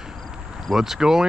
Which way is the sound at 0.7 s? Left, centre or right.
Centre.